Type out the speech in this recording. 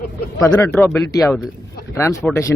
18 ரூபா பெல்ட்டி ஆகுது டிரான்ஸ்போர்ட்டேஷன்.